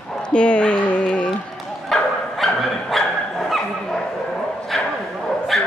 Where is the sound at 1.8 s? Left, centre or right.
Centre.